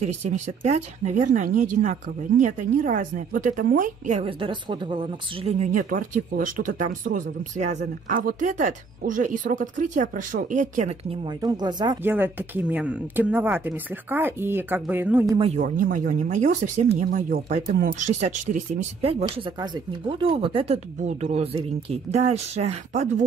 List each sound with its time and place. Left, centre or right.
0.2 s speech: right; by 15.3 s centre
15.3 s speech: right